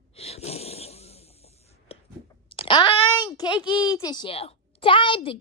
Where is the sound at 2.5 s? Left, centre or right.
Centre.